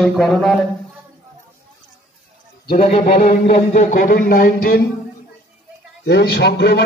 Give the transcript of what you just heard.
এই করোনা, যেটাকে বলে ইংরেজিতে কোভিড-19, এই সংক্রমণ।